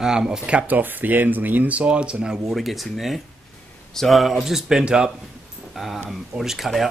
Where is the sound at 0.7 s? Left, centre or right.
Right.